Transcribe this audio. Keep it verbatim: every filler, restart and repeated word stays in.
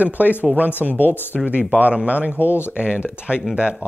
In place, we'll run some bolts through the bottom mounting holes and tighten that.